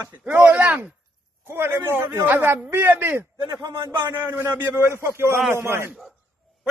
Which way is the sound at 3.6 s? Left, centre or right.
Right.